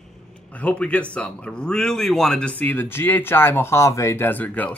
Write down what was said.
I hope we get some. I really wanted to see the GHI Mojave Desert Ghost.